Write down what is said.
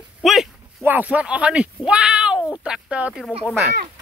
វីវ៉ាវស្មានអស់ហើយនេះវ៉ាវ tractor ទៀតបងប្អូនបាទ។